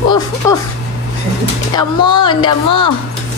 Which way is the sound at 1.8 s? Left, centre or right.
Centre.